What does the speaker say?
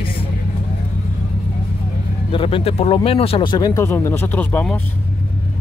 De repente, por lo menos a los eventos donde nosotros vamos,